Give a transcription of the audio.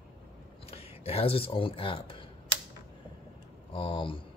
It has its own app.